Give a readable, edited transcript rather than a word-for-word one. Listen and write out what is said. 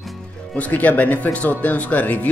उसके क्या बेनिफिट्स होते हैं, उसका रिव्यू।